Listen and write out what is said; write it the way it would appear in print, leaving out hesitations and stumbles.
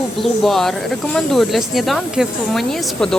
Blue Bar. Рекомендую для сніданків, мені сподобалося.